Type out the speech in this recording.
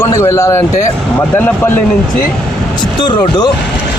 కొండకు వెళ్ళాలంటే మదనపల్లి నుంచి చిత్తూరు రోడ్డు.